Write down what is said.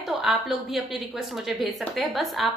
तो आप लोग भी अपनी रिक्वेस्ट मुझे भेज सकते हैं। बस आप